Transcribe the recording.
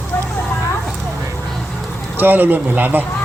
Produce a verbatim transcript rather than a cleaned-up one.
เจ้าเรารวยหมื่นล้านปะ